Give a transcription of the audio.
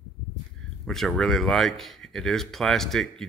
which I really like. It is plastic. You